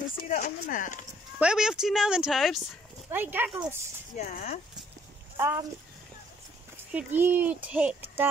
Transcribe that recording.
You see that on the map? Where are we off to now then, Tobes? Lake Gaggles. Yeah. Should you take